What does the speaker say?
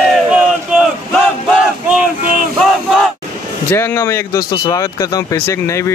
जय गंगा मैं एक दोस्तों स्वागत करता हूँ फिर से एक नई।